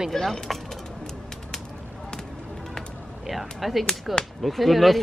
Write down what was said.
You know? Yeah, I think it's good. Looks good enough.